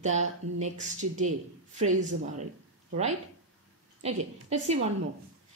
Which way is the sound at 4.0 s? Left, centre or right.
Centre.